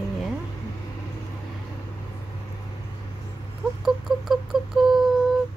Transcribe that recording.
Ya. Kuk, kuk, kuk, kuk, kuk.